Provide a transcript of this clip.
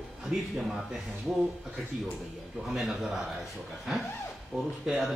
हरीफ जमातें हैं वो इकट्ठी हो गई है, जो हमें नज़र आ रहा है इस वक्त हैं, और उस पर।